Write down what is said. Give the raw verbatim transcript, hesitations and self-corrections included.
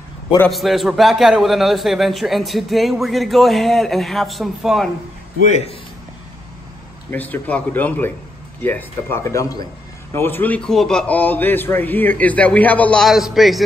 What up, Slayers? We're back at it with another Slay Adventure, and today we're gonna go ahead and have some fun with Mister Pacu Dumpling. Yes, the Pacu Dumpling. Now, what's really cool about all this right here is that we have a lot of space.